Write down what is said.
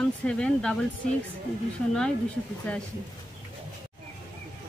766209285।